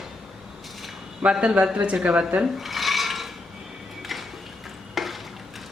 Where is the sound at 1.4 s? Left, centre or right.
Right.